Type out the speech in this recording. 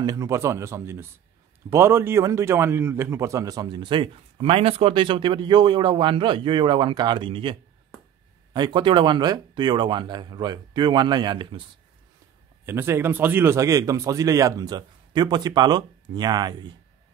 लेख्नुपर्छ भनेर सम्झिनुहोस्। बरो लियो भने दुईवटा वान लेख्नुपर्छ भनेर सम्झिनुहोस् है। माइनस गर्दैछौँ, त्यही भएर यो एउटा वान र यो एउटा वान काटिदिने के है। कतिवटा वान रह्यो? त्यो एउटा वान रह्यो, त्यो वानलाई यहाँ लेख्नुहोस्। हेर्नुहोस् है, एकदम सजिलो छ कि, एकदम सजिलै याद हुन्छ। त्यो पछि पालो यहाँ आयो।